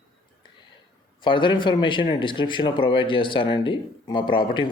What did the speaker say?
Further information నేను డిస్క్రిప్షన్లో provide చేస్తానండి. మా ప్రాపర్టీ.